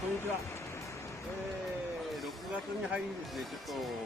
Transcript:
こんにちは。6月に入りですね、ちょっと